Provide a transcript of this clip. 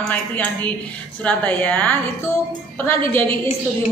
Itu yang di Surabaya itu pernah dijadiin studio.